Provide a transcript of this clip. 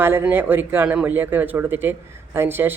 മലരിനെ ഒരുക്കുകയാണ്, മുല്ലയൊക്കെ വെച്ച് കൊടുത്തിട്ട്. അതിനുശേഷം.